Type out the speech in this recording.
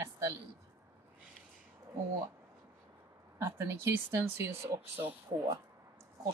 Nästa liv. Och att den är kristen syns också på.